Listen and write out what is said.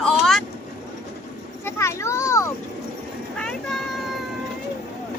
ออส จะถ่ายรูป Bye bye.